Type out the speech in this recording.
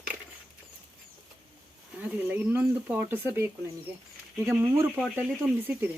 ಆಗಲಿಲ್ಲ, ಇನ್ನೊಂದು ಪಾಟು ಸಹ ಬೇಕು ನನಗೆ. ಈಗ 3 ಪಾಟಲ್ಲಿ ತುಂಬಿಸಿಟ್ಟಿದ್ದೇನೆ.